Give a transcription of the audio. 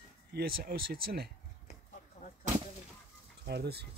یه چه او سی چنه؟ کارده سی.